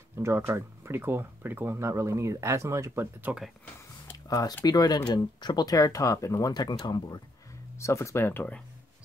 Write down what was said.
Then draw a card. Pretty cool, pretty cool. Not really needed as much, but it's okay. Speedroid Engine, triple Terror Top, and one Technitomborg. Self-explanatory.